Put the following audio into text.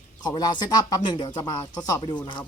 ขอเวลา set up แป๊บหนึ่งเดี๋ยวจะมาทดสอบไปดูนะครับ